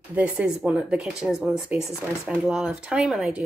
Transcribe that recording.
The kitchen is one of the spaces where I spend a lot of time and I do